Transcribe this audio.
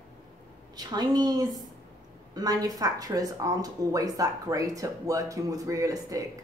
Chinese manufacturers aren't always that great at working with realistic